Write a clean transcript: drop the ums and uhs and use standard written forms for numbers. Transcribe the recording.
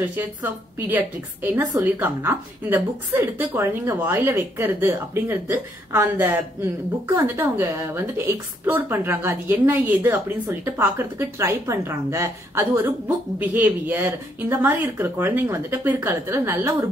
Associates of Pediatrics என்ன சொல்லிருக்காங்கன்னா, இந்த books எடுத்து குழந்தைங்க வாயில வைக்கிறது அப்படிங்கிறது அந்த புக்கை வந்துட்டு அவங்க வந்துட்டு எக்ஸ்ப்ளோர் பண்றாங்க, அது என்ன ஏது அப்படின்னு சொல்லிட்டு பாக்குறதுக்கு ட்ரை பண்றாங்க. அது ஒரு புக் பிஹேவியர். இந்த மாதிரி இருக்கிற குழந்தைங்க வந்துட்டு பிற்காலத்துல நல்ல ஒரு